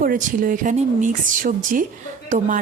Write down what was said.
করেছিল এখানে মিক্স সবজি। তো মা।